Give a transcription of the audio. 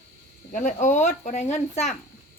ก็เลยโอ๊ตบ่ได้เงินซ้ำ